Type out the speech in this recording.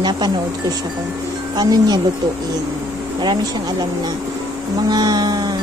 Napanood ko siya kung paano niya lutuin. Marami siyang alam na mga.